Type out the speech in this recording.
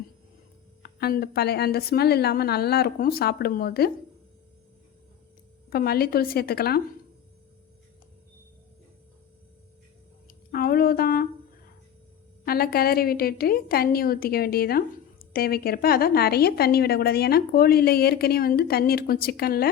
அந்த ஸ்மெல் இல்லாமல் நல்லாயிருக்கும் சாப்பிடும்போது. இப்போ மல்லித்தூள் சேர்த்துக்கலாம். அவ்வளோதான். நல்லா கிளறி விட்டுட்டு தண்ணி ஊற்றிக்க வேண்டியதுதான் தேவைக்கிறப்ப. அதான் நிறைய தண்ணி விடக்கூடாது, ஏன்னா கோழியில் ஏற்கனவே வந்து தண்ணி இருக்கும் சிக்கனில்.